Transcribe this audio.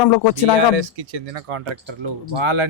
వచ్చినాక BRS కి చెందిన కాంట్రాక్టర్లు వాళ్ళ.